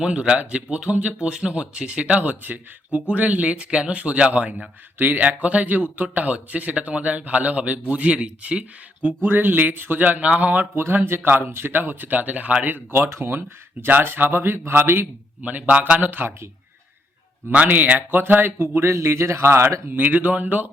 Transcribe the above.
বন্ধুরা, যে প্রথম যে প্রশ্ন হচ্ছে সেটা হচ্ছে কুকুরের লেজ কেন সোজা হয় না? তো এর এক কথায় যে উত্তরটা হচ্ছে সেটা তোমাদের আমি ভালোভাবে বুঝিয়ে দিচ্ছি। কুকুরের লেজ সোজা না হওয়ার প্রধান যে কারণ সেটা হচ্ছে তাদের হাড়ের গঠন, যা স্বাভাবিকভাবেই মানে বাঁকানো থাকে। মানে এক কথায় কুকুরের লেজের হাড় মেরুদণ্ড।